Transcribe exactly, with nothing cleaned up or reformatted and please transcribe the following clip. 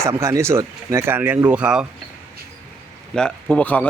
สำคัญที่สุดในการเลี้ยงดูเขา และผู้ปกครองก็